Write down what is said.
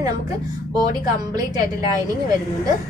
നമുക്ക് body complete ആയിട്ട് lining വരുന്നുണ്ട്.